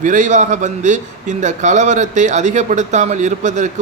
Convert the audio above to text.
விரைவாக வந்து இந்த கலவரத்தை அதிகப்படுத்தாமல் இருப்பதற்கு.